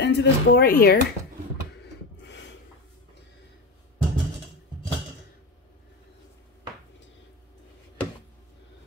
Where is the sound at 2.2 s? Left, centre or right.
Left.